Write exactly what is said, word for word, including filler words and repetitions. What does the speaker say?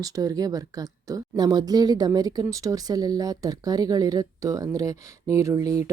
ಸ್ಟೋರ್ಗೆ ಬರ್ಕತ್ತು. ನಾ ಮೊದಲು ಹೇಳಿದ ಅಮೆರಿಕನ್ ಸ್ಟೋರ್ಸಲ್ಲೆಲ್ಲ ತರಕಾರಿಗಳಿರುತ್ತು, ಅಂದರೆ ನೀರುಳ್ಳಿ.